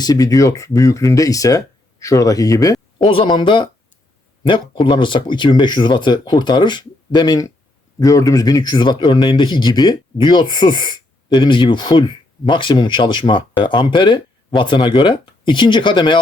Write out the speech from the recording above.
Bir diyot büyüklüğünde ise şuradaki gibi, o zaman da ne kullanırsak bu 2500 wattı kurtarır. Demin gördüğümüz 1300 watt örneğindeki gibi diyotsuz dediğimiz gibi full maksimum çalışma amperi wattına göre. İkinci kademeye.